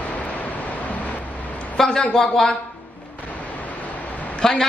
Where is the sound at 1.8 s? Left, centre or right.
Centre.